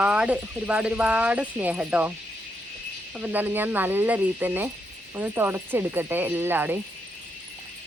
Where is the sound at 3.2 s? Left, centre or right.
Centre.